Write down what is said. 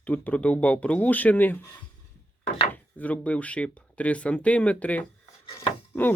Тут продовбав провушини, зробив шип 3 см. Ну,